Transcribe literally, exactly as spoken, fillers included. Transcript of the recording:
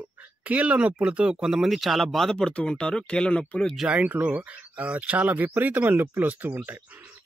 కీళ్ళ నొప్పులతో కొంతమంది చాలా బాధపడుతూ ఉంటారు. కీళ్ళ నొప్పులు, జాయింట్లో చాలా విపరీతమైన నొప్పులు వస్తూ ఉంటాయి.